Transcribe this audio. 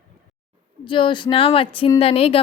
జ్యోత్స్న వచ్చిందని.